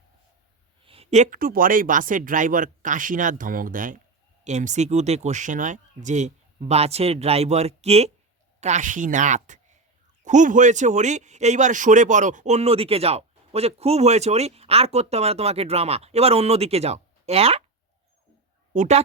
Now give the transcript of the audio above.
একটু পরেই বাসের ড্রাইভার কাশীনাথ ধমক দেয়। এমসিকিউতে কোশ্চেন হয় যে বাসের ড্রাইভার কে? কাশীনাথ। খুব হয়েছে হরি, এইবার সরে পড়ো, অন্যদিকে যাও। বলছে খুব হয়েছে হরি, আর করতে হবে না তোমাকে ড্রামা, এবার অন্যদিকে যাও। ওটা।